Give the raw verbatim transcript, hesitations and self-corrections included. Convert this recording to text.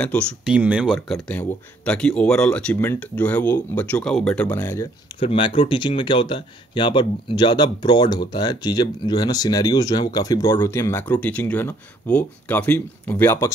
तो उस टीम में वर्क करते हैं वो, ताकि ओवरऑल अचीवमेंट जो है वो बच्चों का वो बेटर बनाया जाए। फिर मैक्रो टीचिंग में क्या होता है, यहाँ पर ज़्यादा ब्रॉड होता है चीज़ें जो है ना, सिनेरियोज जो है वो काफ़ी ब्रॉड होती हैं। मैक्रो टीचिंग जो है ना वो काफ़ी व्यापक।